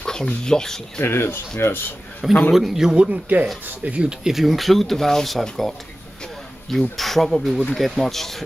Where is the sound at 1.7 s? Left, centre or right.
Left.